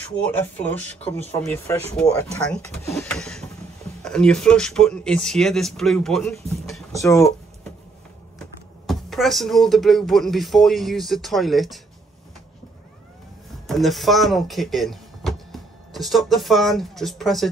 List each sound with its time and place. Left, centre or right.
0.3 s speech: centre
8.8 s speech: centre
13.7 s speech: centre